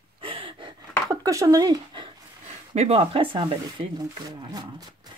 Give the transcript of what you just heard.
Trop de cochonneries. Mais bon, après, c'est un bel effet, donc voilà.